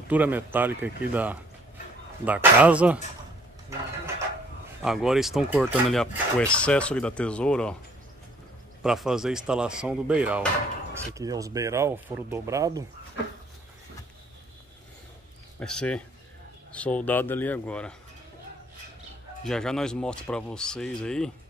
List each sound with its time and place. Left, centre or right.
0.1 s speech: centre
4.8 s speech: centre
8.8 s speech: centre
15.6 s speech: centre
19.4 s speech: centre